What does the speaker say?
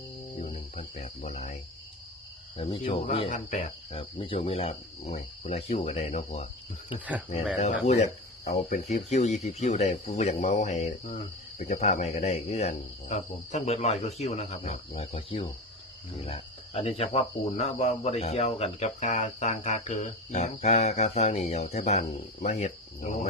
คิวหนึ่ง 1,800 บ่หลาย แต่มีโชค คิวละ มี 1,800 ครับ มีโชคมีลาภ โอ้ย ผู้ละคิวก็ได้เนาะพ่อ แม่น แต่ว่าผู้อยากเอาเป็น 10 คิว 20 คิวได้ ผู้อยากเหมาให้ เป็นเจ้าภาพให้ก็ได้คือกัน ครับผม ทั้งเบิด 100 กว่าคิวนะครับ ครับ 100 กว่าคิว นี่ละ อันนี้เฉพาะปูนเนาะ บ่ได้เกี่ยวกันกับค่าสร้างค่าเกอ ครับ ค่าสร้างนี่เอาไทบ้านมาเฮ็ด โอ้